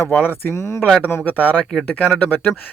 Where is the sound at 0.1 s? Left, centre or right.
Left.